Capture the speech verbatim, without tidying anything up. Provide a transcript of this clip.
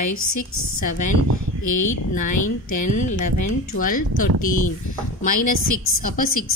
Five six seven eight nine ten eleven twelve thirteen minus six. அப்போ six.